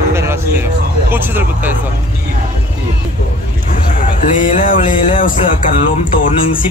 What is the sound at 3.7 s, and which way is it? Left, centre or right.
Speech, left.